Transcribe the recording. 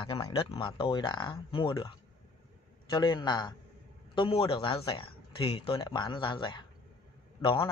Cái mảnh đất mà tôi đã mua được. Cho nên là tôi mua được giá rẻ thì tôi lại bán giá rẻ. Đó.